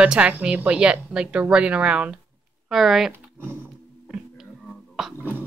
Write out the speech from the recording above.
Attack me, but yet, like, they're running around. Alright.